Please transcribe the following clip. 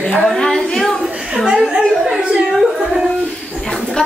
Ja, film. Ja, goed, ik had